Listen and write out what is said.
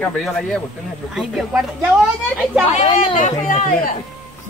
Hombre, yo la llevo, usted no se preocupe. Ay, Dios guarde. Ya voy a venir, bicha. Bueno, cuidado.